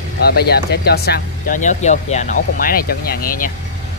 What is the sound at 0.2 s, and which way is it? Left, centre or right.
Speech, left.